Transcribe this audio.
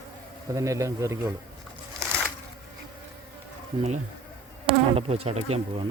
അപ്പോൾ തന്നെ എല്ലാം കയറിക്കോളും. നമ്മൾ അടപ്പ് വെച്ച് അടയ്ക്കാൻ പോവുകയാണ്.